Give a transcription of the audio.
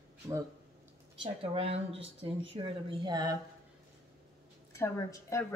We'll check around just to ensure that we have coverage everywhere.